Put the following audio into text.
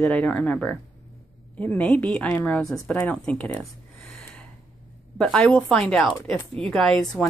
That I don't remember. It may be IMRoses, but I don't think it is. But I will find out if you guys want.